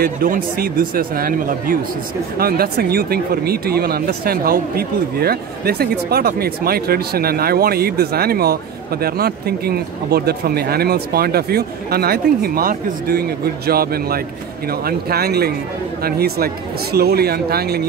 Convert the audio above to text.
They don't see this as an animal abuse. I mean, that's a new thing for me to even understand how people here, they think it's part of me, it's my tradition and I want to eat this animal, but they're not thinking about that from the animal's point of view. And I think Mark is doing a good job in, like, you know, untangling, and he's like slowly untangling.